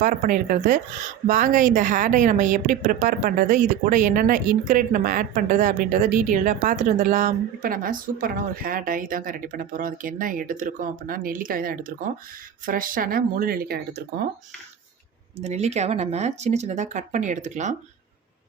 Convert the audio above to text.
பண்ணியிருக்கிறது. வாங்க, இந்த ஹேர் டை நம்ம எப்படி ப்ரிப்பேர் பண்ணுறது, இது கூட என்னென்ன இன்க்ரீடியன்ட் நம்ம ஆட் பண்ணுறது அப்படின்றத டீட்டெயிலாக பார்த்துட்டு வந்துடலாம். இப்போ நம்ம சூப்பரான ஒரு ஹேர் டை தாங்க ரெடி பண்ண போகிறோம். அதுக்கு என்ன எடுத்திருக்கோம் அப்படின்னா நெல்லிக்காய் தான் எடுத்திருக்கோம். ஃப்ரெஷ்ஷான முழு நெல்லிக்காய் எடுத்திருக்கோம். இந்த நெல்லிக்காவை நம்ம சின்ன சின்னதாக கட் பண்ணி எடுத்துக்கலாம்.